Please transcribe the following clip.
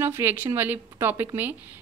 Of reaction वाले topic में।